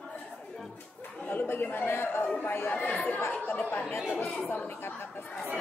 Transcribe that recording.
Lalu bagaimana upaya fisik Pak ke depannya terus bisa meningkatkan prestasi?